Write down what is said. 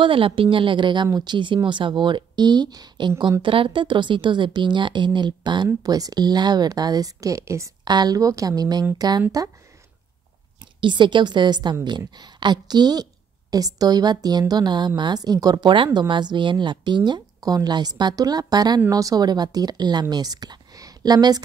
De la piña le agrega muchísimo sabor y encontrarte trocitos de piña en el pan, pues la verdad es que es algo que a mí me encanta y sé que a ustedes también. Aquí estoy batiendo nada más, incorporando más bien la piña con la espátula para no sobrebatir la mezcla. La mezcla.